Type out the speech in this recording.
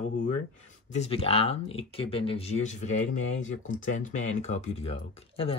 Hoer. Dit heb ik aan. Ik ben er zeer tevreden mee, zeer content mee en ik hoop jullie ook.